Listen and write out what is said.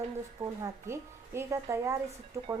ಒಂದು ಸ್ಪೂನ್ ಹಾಕಿ. ಈಗ ತಯಾರಿಸಿಟ್ಟುಕೊಂಡ.